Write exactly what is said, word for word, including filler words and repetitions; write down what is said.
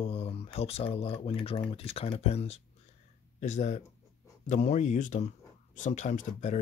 Um, helps out a lot when you're drawing with these kind of pens is that the more you use them, sometimes the better.